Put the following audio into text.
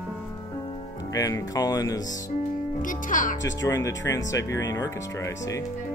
And Colin is guitar. Just joined the Trans-Siberian Orchestra, I see.